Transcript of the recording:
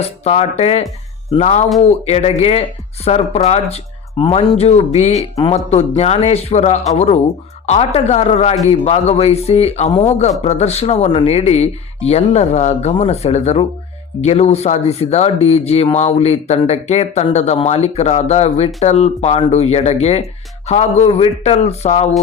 ತಾಟೆ, ನಾವು ಎಡಗೆ, ಸರ್ಫರಾಜ್, ಮಂಜು ಬಿ ಮತ್ತು ಜ್ಞಾನೇಶ್ವರ ಅವರು ಆಟಗಾರರಾಗಿ ಭಾಗವಹಿಸಿ ಅಮೋಘ ಪ್ರದರ್ಶನವನ್ನು ನೀಡಿ ಎಲ್ಲರ ಗಮನ ಸೆಳೆದರು. ಗೆಲುವು ಸಾಧಿಸಿದ ಡಿಜಿ ಮಾವುಲಿ ತಂಡಕ್ಕೆ ತಂಡದ ಮಾಲೀಕರಾದ ವಿಠಲ್ ಪಾಂಡು ಎಡಗೆ ಹಾಗೂ ವಿಠಲ್ ಸಾವು.